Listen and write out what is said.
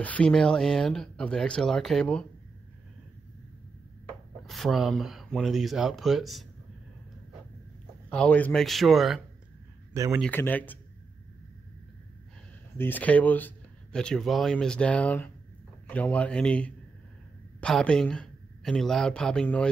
The female end of the XLR cable from one of these outputs. Always make sure that when you connect these cables that your volume is down. You don't want any popping, any loud popping noise.